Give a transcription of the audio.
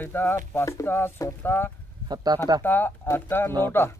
Charita, pasta, sota, satta, atta, 8ta, 9ta.